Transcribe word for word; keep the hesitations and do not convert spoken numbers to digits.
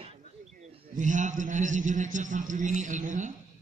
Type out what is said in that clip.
We have the managing director from Triveni Almora.